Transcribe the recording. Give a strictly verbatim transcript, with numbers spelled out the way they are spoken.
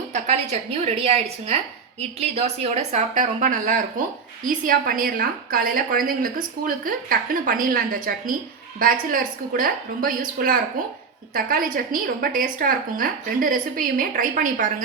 தக்காளி சட்னியும் ரெடி ஆயிடுச்சுங்க. இட்லி தோசையோடு சாப்பிட்டா ரொம்ப நல்லாயிருக்கும். ஈஸியாக பண்ணிடலாம். காலையில் குழந்தைங்களுக்கு ஸ்கூலுக்கு டக்குன்னு பண்ணிடலாம் இந்த சட்னி. பேச்சுலர்ஸ்க்கு கூட ரொம்ப யூஸ்ஃபுல்லாக இருக்கும். தக்காளி சட்னி ரொம்ப டேஸ்ட்டாக இருக்குங்க. ரெண்டு ரெசிபியுமே ட்ரை பண்ணி பாருங்கள்.